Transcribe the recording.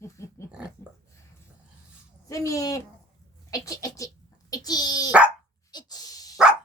쌤이, 에치, 에치, 에치, 에치.